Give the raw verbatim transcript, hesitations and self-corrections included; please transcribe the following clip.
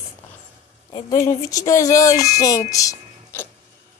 É dois mil e vinte e dois hoje, gente.